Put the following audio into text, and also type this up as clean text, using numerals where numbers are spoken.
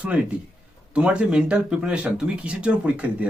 Personality, তোমার যে mental preparation, তুমি কিসের জন্য পরীক্ষা দিতে।